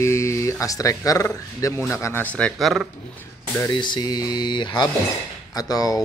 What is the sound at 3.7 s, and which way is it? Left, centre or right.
Speech, left.